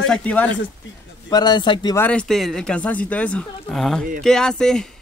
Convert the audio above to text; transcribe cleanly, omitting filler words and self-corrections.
Para desactivar el cansancio y todo eso. Ajá. ¿Qué hace?